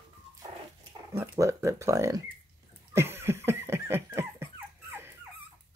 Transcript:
Look, look, they're playing.